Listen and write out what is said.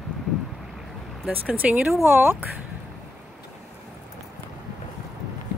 Let's continue to walk.